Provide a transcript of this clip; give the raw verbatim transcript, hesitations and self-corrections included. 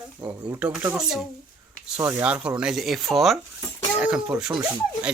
ও, উল্টা পুল্টা করছি, সরি, আর পড়ো না। এই যে এ ফর, এখন পড়ো, শোনো শোনো। এই।